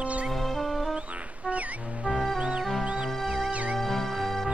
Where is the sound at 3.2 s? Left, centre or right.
Right.